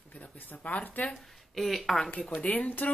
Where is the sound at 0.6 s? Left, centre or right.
Left.